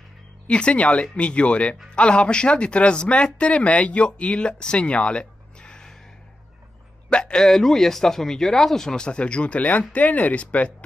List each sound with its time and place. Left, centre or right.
0.5 s speech: left
7.1 s a man's voice: centre
7.4 s speech: centre; by 10.7 s left